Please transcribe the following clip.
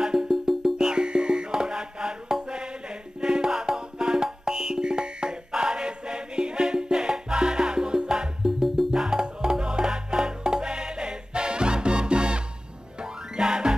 La Sonora Carruseles le va a tocar. Prepárese mi gente para gozar. La Sonora Carruseles le va a tocar.